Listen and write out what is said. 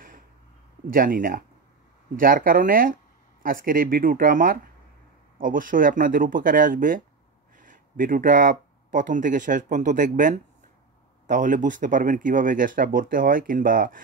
জানি না। যার কারণে আজকের এই ভিডিওটা আমার অবশ্যই আপনাদের উপকারে আসবে। ভিডিওটা প্রথম থেকে শেষ পর্যন্ত দেখবেন, তাহলে বুঝতে পারবেন কিভাবে গ্যাসটা ভরতে হয় কিংবা